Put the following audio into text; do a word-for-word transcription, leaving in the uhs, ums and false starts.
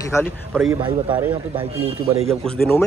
खाली। पर ये भाई बता रहे हैं यहाँ पे भाई की मूर्ति बनेगी अब कुछ दिनों में।